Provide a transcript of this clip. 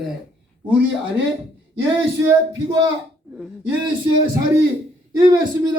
우리 안에 예수의 피와 예수의 살이 임했습니다.